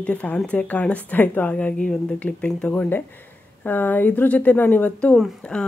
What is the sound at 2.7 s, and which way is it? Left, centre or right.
A woman's voice, left.